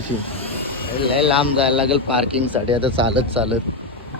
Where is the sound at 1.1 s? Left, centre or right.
Centre.